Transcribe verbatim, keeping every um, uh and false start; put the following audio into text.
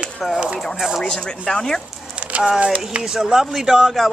Uh, we don't have a reason written down here. Uh, he's a lovely dog. I